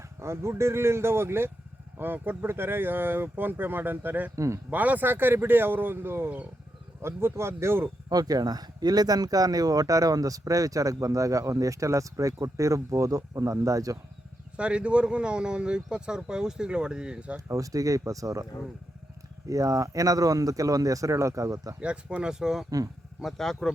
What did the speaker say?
ದುಡ್ಡು ಇರ್ಲಿಲ್ದ ಹೋಗ್ಲಿ ಕೊಟ್ಬಿಡ್ತಾರೆ, ಫೋನ್ ಪೇ ಮಾಡಂತಾರೆ. ಭಾಳ ಸಹಕಾರಿ ಬಿಡಿ ಅವರು, ಒಂದು ಅದ್ಭುತವಾದ ದೇವರು. ಓಕೆ ಅಣ್ಣ, ಇಲ್ಲಿ ತನಕ ನೀವು ಒಟ್ಟಾರೆ ಒಂದು ಸ್ಪ್ರೇ ವಿಚಾರಕ್ಕೆ ಬಂದಾಗ ಒಂದು ಎಷ್ಟೆಲ್ಲ ಸ್ಪ್ರೇ ಕೊಟ್ಟಿರ್ಬೋದು ಒಂದು ಅಂದಾಜು? ಸರ್, ಇದುವರೆಗೂ ನಾವು ಒಂದು 20,000 ರೂಪಾಯಿ ಔಷಧಿಗಳು ಹೊಡೆದಿದ್ದೀನಿ ಸರ್. ಔಷಧಿಗೆ 20,000. ಏನಾದರೂ ಒಂದು ಕೆಲವೊಂದು ಹೆಸರು ಹೇಳೋಕ್ಕಾಗುತ್ತಾ? ಎಕ್ಸ್ಪೋನಸ್ಸು ಮತ್ತು ಆಕ್ರೋ.